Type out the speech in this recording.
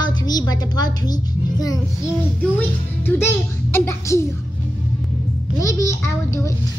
Part 3, but the part 3, you can see me do it today. I'm back here. Maybe I will do it.